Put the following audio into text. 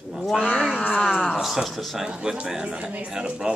Wow. My sister sings with me, and I had a brother.